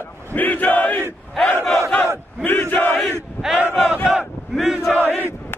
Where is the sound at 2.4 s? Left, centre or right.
Left.